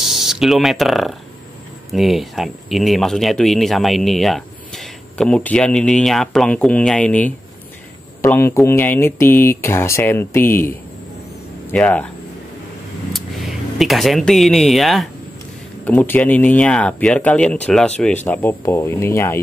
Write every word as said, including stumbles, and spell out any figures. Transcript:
Kilometer. Nih, ini maksudnya itu ini sama ini ya. Kemudian ininya, plengkungnya ini. Plengkungnya ini tiga sentimeter. Ya. tiga sentimeter ini ya. Kemudian ininya biar kalian jelas wis, enggak apa-apa. Ininya.